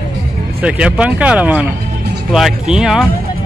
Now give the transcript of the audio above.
Isso aqui é pancada, mano. Plaquinha, ó.